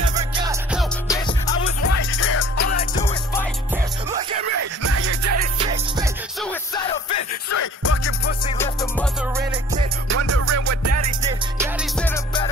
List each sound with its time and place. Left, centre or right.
0.4 s music: centre
1.0 s music: centre
1.8 s music: left
4.6 s music: right
7.2 s music: left
10.0 s music: right
11.2 s music: centre